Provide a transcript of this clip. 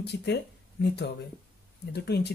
ইঞ্চিতে নিতে হবে, দুটো ইঞ্চি।